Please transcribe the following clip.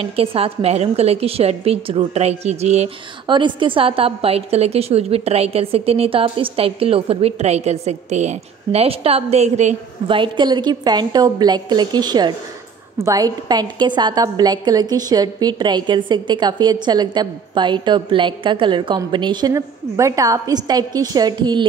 के साथ maroon colour की शर्ट भी ज़रूर ट्राई कीजिए और इसके साथ आप वाइट कलर के शूज़ भी ट्राई कर सकते हैं, नहीं तो आप इस टाइप के लोफर भी ट्राई कर सकते हैं। नेक्स्ट आप देख रहे हैं वाइट कलर की पैंट और ब्लैक कलर की shirt. White pant के साथ आप ब्लैक कलर की शर्ट भी ट्राई कर सकते हैं, काफ़ी अच्छा लगता है वाइट और ब्लैक का colour combination. But आप इस टाइप की शर्ट ही ले।